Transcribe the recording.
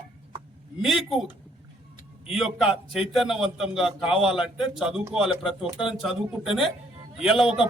మీకు ఈ యొక్క చైతన్యవంతంగా కావాలంటే చదువుకోవాలి. ప్రతి ఒక్కరిని చదువుకుంటేనే ఇలా ఒక.